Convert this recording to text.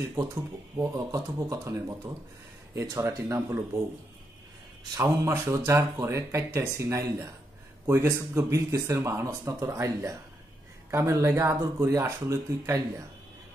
কথোপকথনের মতো। এই ছড়াটির নাম হলো বউ। শাওন মাসেও যার করে কাইটাইছি নাইল্লা, কই গেছে গো বিলকিসের মা আনস না তোর আইল্লা, কামের লাগে আদর করি আসলে তুই কাইল্লা।